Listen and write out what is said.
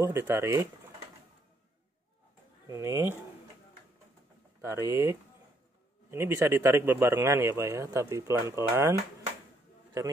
Ditarik. Ini tarik. Ini bisa ditarik berbarengan ya Pak ya, tapi pelan-pelan. Karena